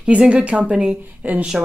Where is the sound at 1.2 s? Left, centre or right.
Right.